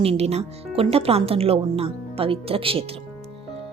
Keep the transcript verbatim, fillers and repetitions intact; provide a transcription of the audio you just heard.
నిండిన కొండ ప్రాంతంలో ఉన్న పవిత్ర క్షేత్రం.